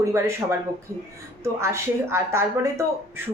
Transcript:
পরিবারের সবার পক্ষে। তো আর তারপরে তো।